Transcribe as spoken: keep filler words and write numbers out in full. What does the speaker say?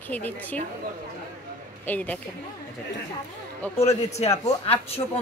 দেখিয়ে দিচ্ছি, এই যে দেখেন। বলে দিচ্ছি আপু আটশো।